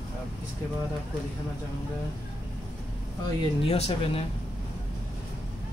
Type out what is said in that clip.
अब इसके बाद आपको दिखाना चाहूँगा, और ये नियो 7 है।